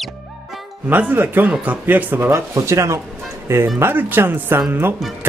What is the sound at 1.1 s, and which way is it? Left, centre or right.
Speech, right.